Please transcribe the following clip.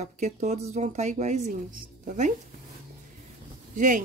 Porque todos vão tá iguaizinhos, tá vendo? Gente,